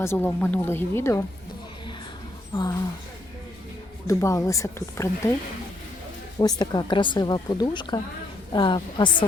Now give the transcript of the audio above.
Показувала в минулого відео. Добавилися тут принти. Ось така красива подушка в.